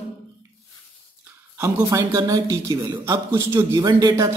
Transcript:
हमको फाइंड करना है टी की वैल्यू। अब कुछ जो गिवन डेटा था।